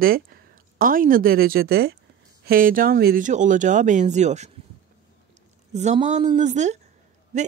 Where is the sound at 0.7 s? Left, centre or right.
Right.